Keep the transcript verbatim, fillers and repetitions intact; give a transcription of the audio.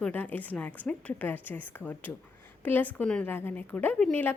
కూడా ఈ స్నాక్స్ని ప్రిపేర్ చేసుకోవచ్చు. పిల్లలు స్కూల్ నుండి రాగానే కూడా వీటిని ఇలా.